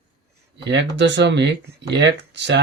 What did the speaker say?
1.14।